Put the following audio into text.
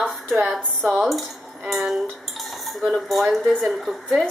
To add salt, and I'm going to boil this and cook this.